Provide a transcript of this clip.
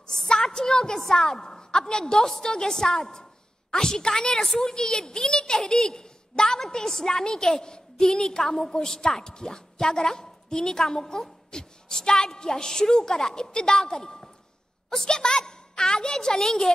साथियों के साथ, अपने दोस्तों के साथ आशिकान रसूल की ये दीनी तहरीक दावत इस्लामी के दीनी कामों को स्टार्ट किया। क्या करा? दीनी कामों को स्टार्ट किया, शुरू करा, इब्तिदा करी। उसके बाद आगे चलेंगे।